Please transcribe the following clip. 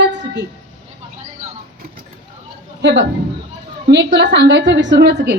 की. हे बघ, मी एक तुला सांगायचं विसरूनच गेले.